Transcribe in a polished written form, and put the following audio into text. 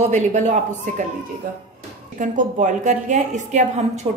Available हो आप उससे कर लीजिएगा। चिकन को बॉईल कर लिया है। इसके अब हम छोटे